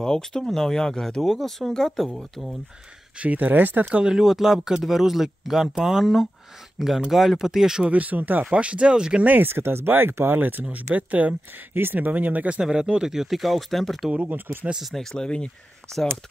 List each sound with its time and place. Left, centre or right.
0.0 s speech: centre
3.2 s speech: right
3.9 s speech: centre
4.2 s speech: centre
7.9 s speech: right
8.5 s speech: right
9.2 s speech: right
9.5 s speech: right
11.7 s speech: right
12.5 s speech: centre
14.1 s speech: right
15.0 s speech: centre